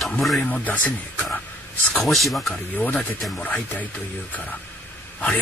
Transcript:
弔いも出せねえから少しばかり用立ててもらいたいというから、あり。